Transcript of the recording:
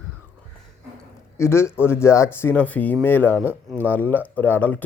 ഇത് ഒരു ജാക്സിനോ ഫീമെയിലാണ്. നല്ല ഒരു അഡൾട്ട്.